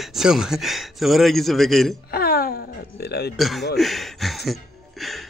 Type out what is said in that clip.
Sema ragi se vekaine. Ah, zera vidongozo.